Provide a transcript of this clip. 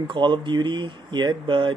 Call of Duty yet, but